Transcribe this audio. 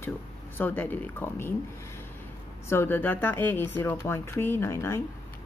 2. So that we call mean. So the delta A is 0.399.